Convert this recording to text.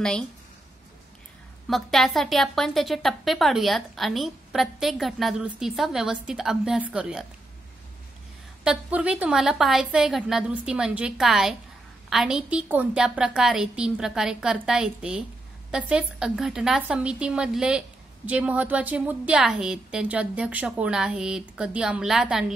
नाही. मग त्यासाठी आपण त्याचे टप्पे पाडूयात आणि प्रत्येक घटनादुरुस्तीचा व्यवस्थित अभ्यास करूयात. तत्पूर्वी तुम्हाला पाहायचं आहे घटनादुरुस्ती म्हणजे काय आणि ती कोणत्या प्रकारे तीन प्रकारे करता येते. तसेच घटना समितीमधले जे महत्त्वाचे मुद्दे आहेत, त्यांचे अध्यक्ष कोण आहेत, कधी अंमलात आणली.